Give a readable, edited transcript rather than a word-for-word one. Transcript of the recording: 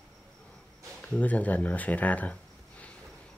Cứ dần dần nó sẽ ra thôi.